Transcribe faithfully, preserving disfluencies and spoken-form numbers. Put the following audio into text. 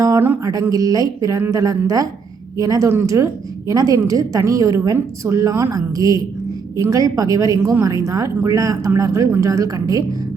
அடங்கில்லை பிறந்தளந்த எனதென்று தனியொருவன் சொல்லான் அங்கே. எங்கள் பகைவர் எங்கோ மறைந்தார் இங்குள்ள தமிழர்கள் ஒன்றாதல் கண்டேன்.